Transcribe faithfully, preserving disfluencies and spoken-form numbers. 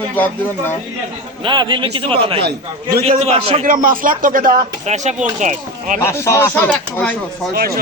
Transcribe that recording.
বাদ দিবেন না। না দিলমে কিছু কথা নাই। দুই কেজি পাঁচশো গ্রাম মাছ লাগতো কেটা? চারশো পঞ্চাশ। ছয়শো। ছয়শো।